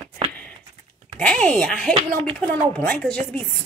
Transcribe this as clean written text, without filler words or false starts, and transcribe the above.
Dang, I hate when I don't be putting on no blankets. Just be